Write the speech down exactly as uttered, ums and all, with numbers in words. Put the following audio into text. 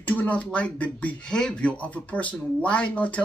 Do not like the behavior of a person, why not tell